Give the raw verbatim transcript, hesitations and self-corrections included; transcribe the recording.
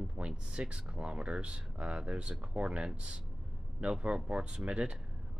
point six kilometers. Uh, there's the coordinates. No report submitted.